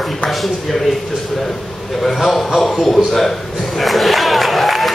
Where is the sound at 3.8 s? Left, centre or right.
Centre.